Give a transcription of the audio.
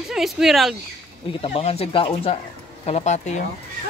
Sa may squirrel. Uy, kitabangan sa kaon sa kalapati yo.